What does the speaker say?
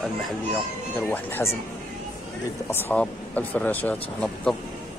المحلية دار واحد الحزم ضد أصحاب الفراشات هنا بالضبط.